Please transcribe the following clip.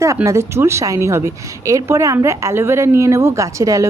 আপনাদের চুল শাইনি হবে। এরপরে আমরা অ্যালোভেরা নিয়ে নেব, গাছের অ্যালোভেরা।